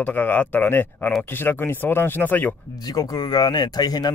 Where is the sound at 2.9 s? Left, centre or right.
Left.